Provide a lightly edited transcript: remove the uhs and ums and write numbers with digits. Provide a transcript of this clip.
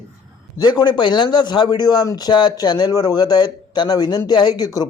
जे कोणी पहिल्यांदाच हा व्हिडिओ आमच्या चॅनेलवर बघत आहेत, त्यांना विनंती आहे की कृपया.